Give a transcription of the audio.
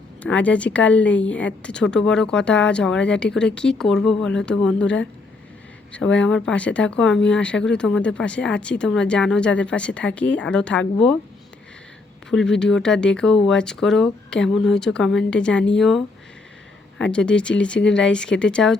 আজ আছি কাল নেই। এত ছোটো বড় কথা ঝগড়াঝাটি করে কি করব বলো তো বন্ধুরা? সবাই আমার পাশে থাকো, আমি আশা করি তোমাদের পাশে আছি। তোমরা জানো যাদের পাশে থাকি, আরও থাকবো। ফুল ভিডিওটা দেখো, ওয়াচ করো, কেমন হয়েছে কমেন্টে জানিও। আর যদি chilli chicken rice খেতে চাও।